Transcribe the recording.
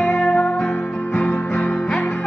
And